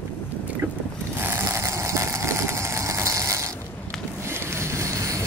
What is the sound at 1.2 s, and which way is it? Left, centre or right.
Vehicle, right.